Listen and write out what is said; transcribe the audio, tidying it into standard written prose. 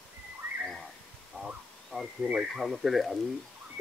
Ar khuang ngaihthlakna te leh an.